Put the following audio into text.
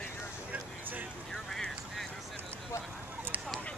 You're over here. What?